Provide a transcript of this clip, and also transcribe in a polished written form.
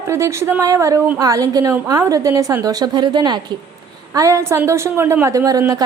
അപ്രതീക്ഷിതമായ വരവും ആലിംഗനവും ആ വൃദ്ധനെ സന്തോഷഭരിതനാക്കി. അയാൾ സന്തോഷം കൊണ്ട് മതിമറന്ന്.